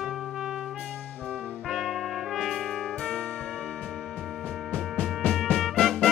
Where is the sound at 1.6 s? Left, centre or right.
Centre.